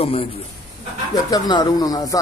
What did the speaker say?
မယ်ဒီပြဿနာတော့ငါစ။